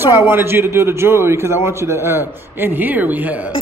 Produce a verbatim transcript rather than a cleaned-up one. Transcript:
That's why I wanted you to do the jewelry, because I want you to, uh, in here we have.